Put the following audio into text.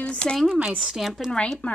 Using my Stampin' Write